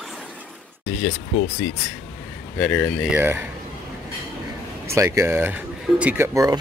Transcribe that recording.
These are just cool seats that are in the, it's like a teacup world.